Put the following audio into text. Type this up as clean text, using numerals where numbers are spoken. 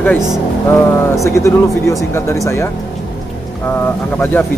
Guys, segitu dulu video singkat dari saya. Anggap aja video.